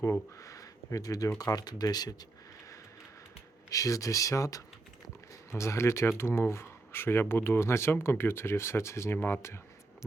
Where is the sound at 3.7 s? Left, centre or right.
Left.